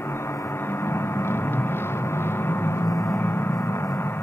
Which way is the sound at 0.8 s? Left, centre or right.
Left.